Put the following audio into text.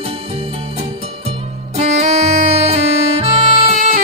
(no speech)